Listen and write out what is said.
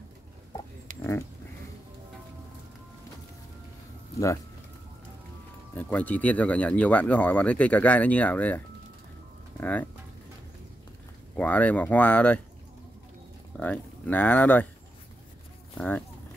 Đấy. Rồi. Quay chi tiết cho cả nhà. Nhiều bạn cứ hỏi bạn cái cây cà gai nó như nào đây này. Đấy. Quả ở đây mà hoa ở đây. Đấy, lá nó đây. Đấy.